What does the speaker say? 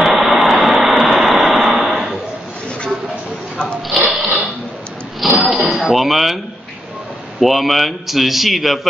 我们仔细的分。